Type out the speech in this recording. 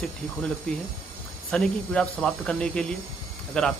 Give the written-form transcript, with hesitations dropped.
ठीक होने लगती है। शनि की पीड़ा समाप्त करने के लिए अगर आप।